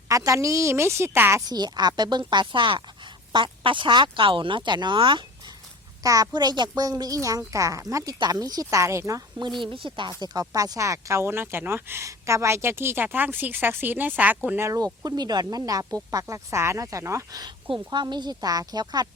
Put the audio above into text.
อ่ะตอนนี้เมชิตาสิไปเบิ่งปราสา ปราช้าเก่าเนาะจ้ะเนาะ กาผู้ใดอยากเบิ่งหรืออีหยังกะมาติดตามมิชิตาเลยเนาะมื้อนี้มิชิตาสิเขาป่าช้าเก่าเนาะจ้ะเนาะกะไหว้เจ้าที่เจ้าทางสิ่งศักดิ์สิทธิ์ในสากลโลกคุณมีดอนมันดาปกปักรักษาเนาะจ้ะเนาะคุ้มครองมิชิตาแคล้วคลาด